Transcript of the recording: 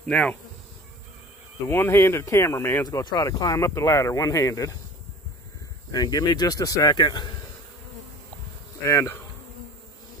Now, the one-handed cameraman's going to try to climb up the ladder one-handed. And give me just a second. And